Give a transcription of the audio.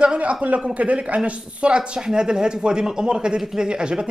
دعوني أقول لكم كذلك أن سرعة شحن هذا الهاتف، وهذه من الأمور كذلك التي أعجبتني.